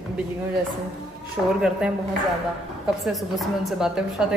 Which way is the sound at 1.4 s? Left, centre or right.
Centre.